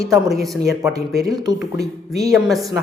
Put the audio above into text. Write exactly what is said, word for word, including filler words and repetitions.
கீதா முருகேசன் ஏற்பாட்டின் பேரில் தூத்துக்குடி விஎம்எஸ்.